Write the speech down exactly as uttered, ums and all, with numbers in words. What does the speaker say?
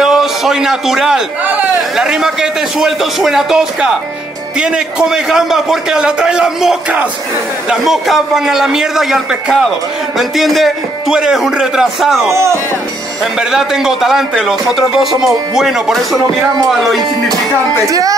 Soy natural. La rima que te suelto suena tosca. Tienes come gamba porque la traen las moscas. Las moscas van a la mierda y al pescado. ¿Me entiendes? Tú eres un retrasado. En verdad tengo talante, los otros dos somos buenos, por eso no miramos a lo insignificante.